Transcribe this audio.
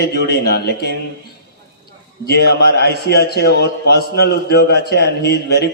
জুড়ি না, লেকিন যে আমার আইসি আছে, ওর পার্সোনাল উদ্যোগ আছে and he is very.